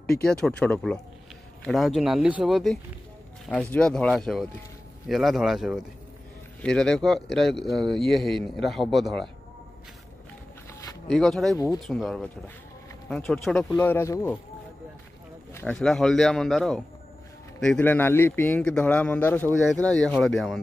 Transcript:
ଟିକିଆ ଛୋଟ ଛୋଟ ଫୁଲ। ଏଇଟା ହେଉଛି ନାଲି ସେବତୀ। ଆସିଯିବା ଧଳା ସେବତୀ। ଇଏ ହେଲା ଧଳା ସେବତୀ। ଏଇଟା ଦେଖ, ଏଇଟା ଇଏ ହେଇନି, ଏଇଟା ହବ ଧଳା। ଏଇ ଗଛଟା ବି ବହୁତ ସୁନ୍ଦର ଗଛଟା, ମାନେ ଛୋଟ ଛୋଟ ଫୁଲ ଏରା ସବୁ। ଆଉ ଆସିଲା ହଳଦିଆ ମନ୍ଦାର। ଆଉ ଦେଖିଥିଲେ ନାଲି, ପିଙ୍କ, ଧଳା ମନ୍ଦାର ସବୁ ଯାଇଥିଲା, ଇଏ ହଳଦିଆ ମନ୍ଦାର।